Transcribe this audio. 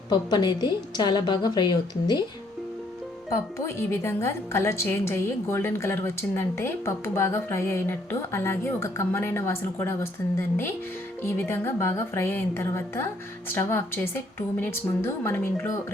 పప్పు అనేది చాలా బాగా ఫ్రై అవుతుంది. పప్పు ఈ విధంగా కలర్ చేంజ్ అయ్యి గోల్డెన్ కలర్ వచ్చిందంటే పప్పు బాగా ఫ్రై అయినట్టు, అలాగే ఒక కమ్మనైన వాసన కూడా వస్తుందండి. ఈ విధంగా బాగా ఫ్రై అయిన తర్వాత స్టవ్ ఆఫ్ చేసి 2 మినిట్స్ ముందు మనం ఇంట్లో